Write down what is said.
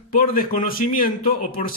Por desconocimiento o por